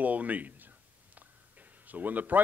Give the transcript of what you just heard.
Flow needs. So when the price